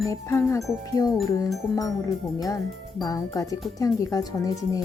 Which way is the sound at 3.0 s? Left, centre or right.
Centre.